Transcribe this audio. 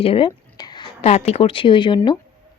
যাবে, তাড়াতাড়ি করছি ওই জন্য।